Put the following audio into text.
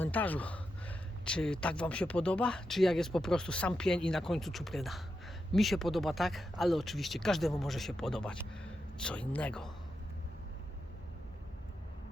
Komentarzu, czy tak Wam się podoba, czy jak jest po prostu sam pień i na końcu czupryna. Mi się podoba tak, ale oczywiście każdemu może się podobać co innego.